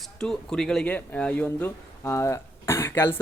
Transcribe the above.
ಕುರಿಗಳಿಗೆ ಈ ಒಂದು ಕ್ಯಾಲ್ಸಿಯಂ.